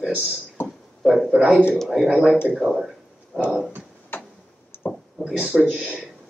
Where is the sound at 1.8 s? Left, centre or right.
Centre.